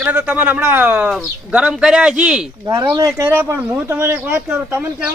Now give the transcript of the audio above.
એટલે તો તમને હમણાં ગરમ કર્યા છે. ગરમે કર્યા, પણ હું તમને એક વાત કરું, તમને.